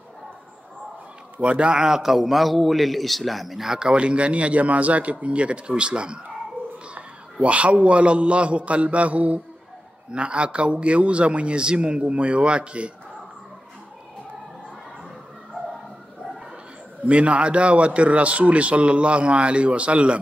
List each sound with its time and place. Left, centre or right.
1.4 s a man's voice: right; by 3.9 s centre
3.9 s a man's voice: right
17.0 s a man's voice: right